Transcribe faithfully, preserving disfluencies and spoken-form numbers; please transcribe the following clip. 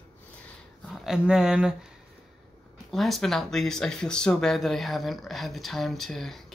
Uh, and then, last but not least, I feel so bad that I haven't had the time to